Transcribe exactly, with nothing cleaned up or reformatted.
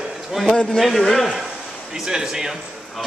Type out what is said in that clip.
I'm glad to know you're here. He said it's him.